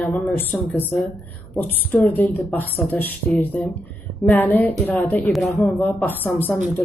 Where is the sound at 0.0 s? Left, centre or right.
Left.